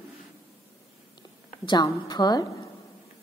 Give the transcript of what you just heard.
જામફળ.